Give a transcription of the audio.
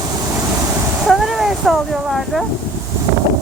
Sanırım el sallıyorlardı.